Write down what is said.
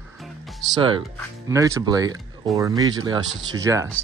So, notably, or immediately I should suggest,